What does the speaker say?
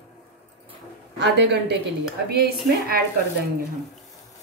आधे घंटे के लिए। अब ये इसमें ऐड कर देंगे हम।